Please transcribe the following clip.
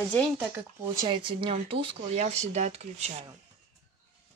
День, так как получается днем тускло, я всегда отключаю.